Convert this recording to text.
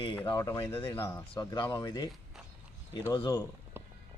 రావటం అయింది. నా స్వగ్రామం ఇది. ఈరోజు.